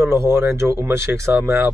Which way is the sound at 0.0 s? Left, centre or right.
Right.